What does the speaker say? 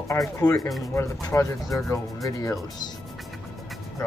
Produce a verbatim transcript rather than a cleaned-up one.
I quit in one of the Project Zorgo videos.